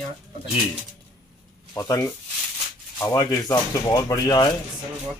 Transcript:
जी। पतंग हवा के हिसाब से बहुत बढ़िया है।